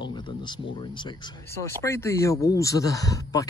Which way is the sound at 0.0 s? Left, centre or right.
Centre.